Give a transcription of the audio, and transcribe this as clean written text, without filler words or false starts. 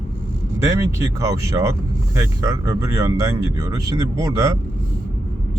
Deminki kavşak, tekrar öbür yönden gidiyoruz. Şimdi burada.